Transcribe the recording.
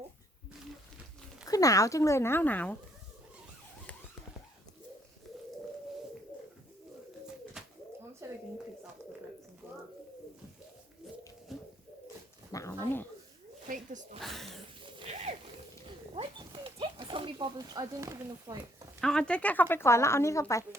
คือหนาวจังเลยหนาวหนาว I want to take the guinea pigs out for a bit and go. หนาวนะเนี่ย Take the stuff. I can't be bothered. I didn't have enough like. เอาเจ๊แกเข้าไปก่อนแล้วเอานี่เข้าไป